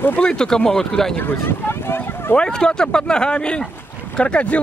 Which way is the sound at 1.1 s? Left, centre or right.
Left.